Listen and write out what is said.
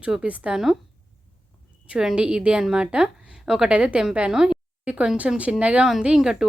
చూపిస్తాను. చూడండి, ఇదే అనమాట. ఒకటైతే తెంపాను. ఇది కొంచెం చిన్నగా ఉంది, ఇంకా 2.